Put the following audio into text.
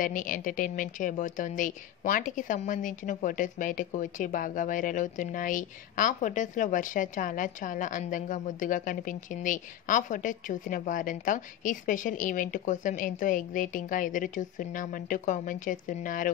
అందరినీ ఎంటర్టైన్మెంట్ చేయబోతోంది. వాటికి సంబంధించిన ఫొటోస్ బయటకు వచ్చి బాగా వైరల్ అవుతున్నాయి. ఆ ఫొటోస్లో వర్ష చాలా చాలా అందంగా ముద్దుగా కనిపించింది. ఆ ఫొటోస్ చూసిన వారంతా ఈ స్పెషల్ ఈవెంట్ కోసం ఎంతో ఎగ్జైటింగ్గా ఎదురు చూస్తున్నామంటూ కామెంట్ చేస్తున్నారు.